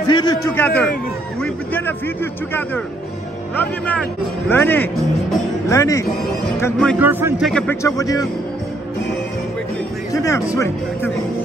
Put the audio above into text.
Video together. We did a video together. Love you, man. Lenny, Lenny, can my girlfriend take a picture with you? Quickly, please. Come here, sweetie. Come here.